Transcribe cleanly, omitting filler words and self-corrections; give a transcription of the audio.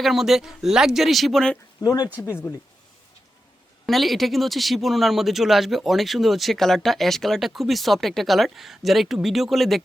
টাকার মধ্যে লাক্সারি শিপনের লোনের থ্রি পিসগুলি। ফাইনালি এটা কিন্তু হচ্ছে শিপন ওনার মধ্যে চলে আসবে। অনেক সুন্দর হচ্ছে কালারটা, অ্যাশ কালারটা খুবই সফট একটা কালার। যারা একটু ভিডিও কলে দেখতে।